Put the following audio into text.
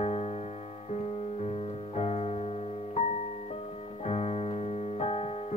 (no speech)